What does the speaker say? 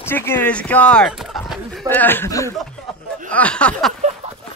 Chicken in his car.